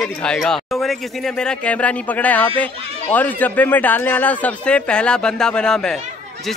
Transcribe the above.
दिखाएगा। लोगों ने किसी ने मेरा कैमरा नहीं पकड़ा यहाँ पे, और उस डब्बे में डालने वाला सबसे पहला बंदा बना मैं। जिस।